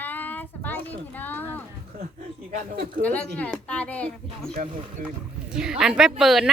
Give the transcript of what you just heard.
สบายดีพี่น้อง มีการหกคืน ก็เริ่มตาแดงนะพี่น้อง มีการหกคืน อันไปเปิด